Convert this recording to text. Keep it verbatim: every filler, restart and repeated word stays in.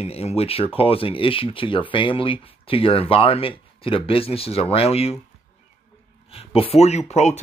In which you're causing issue to your family, to your environment, to the businesses around you. Before you protest.